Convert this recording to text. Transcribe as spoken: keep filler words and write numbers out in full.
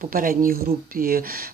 Попередній групі.